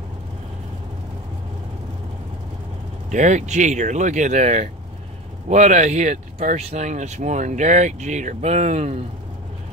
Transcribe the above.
Derek Jeter, look at there. What a hit first thing this morning. Derek Jeter, boom.